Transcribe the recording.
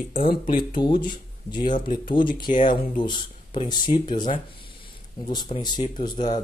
Amplitude, que é um dos princípios, né? Um dos princípios da